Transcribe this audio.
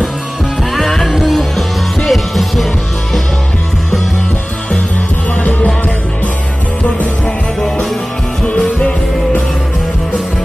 And Route 66. Running water from Chicago to LA.